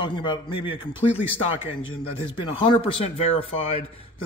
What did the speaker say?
Talking about maybe a completely stock engine that has been 100% verified.